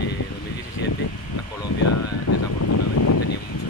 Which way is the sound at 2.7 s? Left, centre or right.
Left.